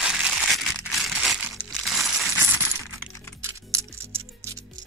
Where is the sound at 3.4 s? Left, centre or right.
Centre.